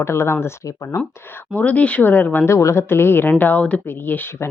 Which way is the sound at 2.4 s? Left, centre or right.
Left.